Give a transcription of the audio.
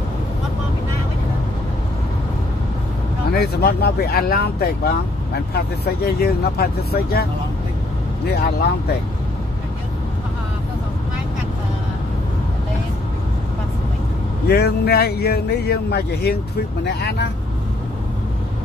គាត់មកពីណាវិញ? អានេះសមុទ្រមកពី Atlantic បងមិន Pacific ទេយើងនៅ Pacific នេះ Atlantic។ យើងទៅស្រុកខ្មែរកាត់ទន្លេ Pacific។ យើងនេះយើងមកជាហៀងទ្វីបម្នាក់ណា។